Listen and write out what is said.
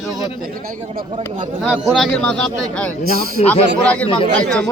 না, খোরাকির মাছ আপনি খান, আমরা খোরাকির মাছ খাই না।